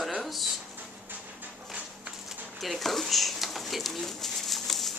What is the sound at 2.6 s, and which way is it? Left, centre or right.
Pigeon, centre.